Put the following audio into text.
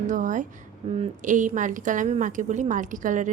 হয়। এই multi colour, আমি মাকে বলি মাল্টি কালারের।